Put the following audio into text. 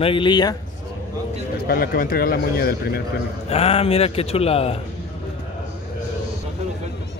Una aguililla. Es para la que va a entregar la moña del primer premio. Ah, mira qué chulada.